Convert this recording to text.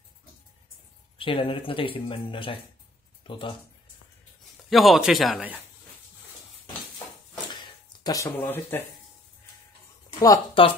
Siellä ne nyt nätisti menee se johot sisällä. Ja tässä mulla on sitten lattaus.